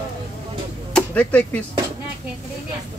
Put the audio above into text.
देख तो एक पीस।